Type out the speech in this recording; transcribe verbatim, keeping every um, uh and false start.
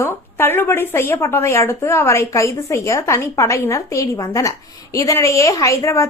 தள்ளுபடி செய்யப்பட்டதை அடுத்து அவரை கைது செய்ய தனிப்படையினர் தேடி வந்தனர். இதனிடையே ஹைதராபாத்.